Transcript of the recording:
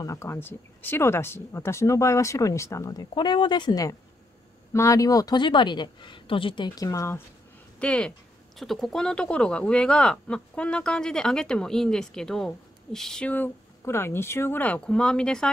な感じ。白だし、私の場合は白にしたので、これをですね、周りをとじ針で閉じていきます。で、ちょっとここのところが上が、こんな感じで上げてもいいんですけど、1周ぐらい、2周ぐらいを細編みで最